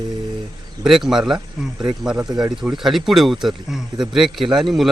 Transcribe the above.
Break मारला. Break मारला तर गाडी थोडी खाली पुढे उतरली. तिथं ब्रेक केला आणि मुलांना.